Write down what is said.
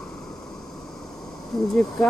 De cá.